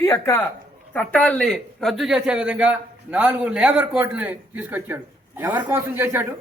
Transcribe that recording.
ఈ యొక్క చట్టాల్ని రద్దు చేసే విధంగా 4 లేబర్ కోడ్ని తీసుకొచ్చాడు. ఎవరి కోసం చేశాడు?